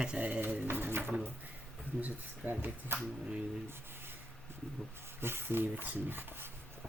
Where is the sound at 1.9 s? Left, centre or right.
Right.